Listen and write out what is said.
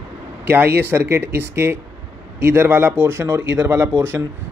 क्या ये सर्किट इसके इधर वाला पोर्शन और इधर वाला पोर्शन?